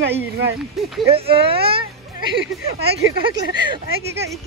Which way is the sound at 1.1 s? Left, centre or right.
Right.